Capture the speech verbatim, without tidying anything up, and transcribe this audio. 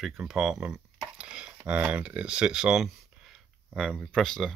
Compartment, and it sits on, and we press the